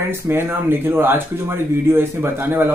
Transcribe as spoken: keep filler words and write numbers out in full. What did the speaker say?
Friends, मेरा नाम निखिल और आज की जो हमारी वीडियो है इसमें बताने वाला।